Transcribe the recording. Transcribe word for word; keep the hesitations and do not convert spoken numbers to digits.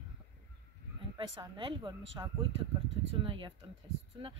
այնպես անել, որ մշակույթը, կրթությունը եւ տնտեսությունը։